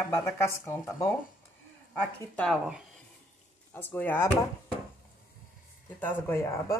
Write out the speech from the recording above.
Goiabada cascão, tá bom? Aqui tá, ó, as goiabas. Aqui tá as goiabas.